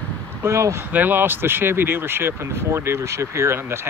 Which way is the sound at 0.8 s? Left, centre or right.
Right.